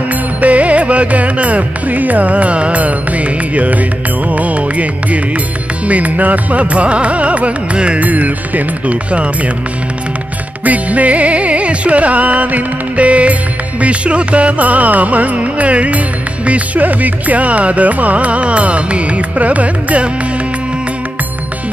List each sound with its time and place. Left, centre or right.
0.4 s music: right
10.6 s music: right